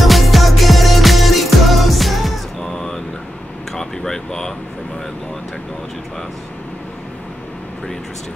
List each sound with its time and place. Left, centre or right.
0.0 s music: centre
2.7 s vehicle: centre
3.7 s a sound: centre